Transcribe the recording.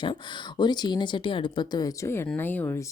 ഒരു ചീനച്ചട്ടി അടുപ്പത്ത് വെച്ചു, എണ്ണയും ഒഴിച്ച്.